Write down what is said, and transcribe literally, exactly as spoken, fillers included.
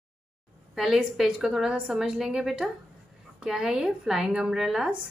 पहले इस पेज को थोड़ा सा समझ लेंगे बेटा, क्या है ये फ्लाइंग अम्ब्रेलास।